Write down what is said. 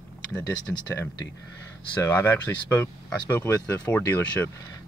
The distance to empty. So I've actually spoke with the Ford dealership.